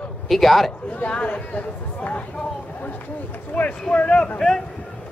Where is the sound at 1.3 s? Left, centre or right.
Left.